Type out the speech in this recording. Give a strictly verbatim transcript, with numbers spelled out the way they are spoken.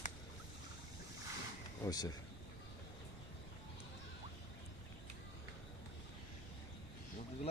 হয়েছে।